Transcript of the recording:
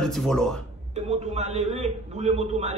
Ti vòlò a. Moto malere, boule moto malere.